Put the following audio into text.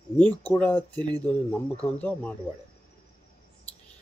మీకు కూడా తెలియదు అనే నమ్మకంతో ఆ మాట వాడాను.